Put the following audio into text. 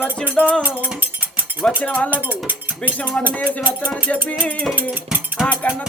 వచ్చిండో వచ్చిన వాళ్లకు విషయం వంటనేసి వస్తానని చెప్పి ఆ కన్న.